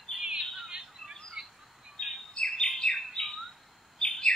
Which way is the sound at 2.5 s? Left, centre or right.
Left.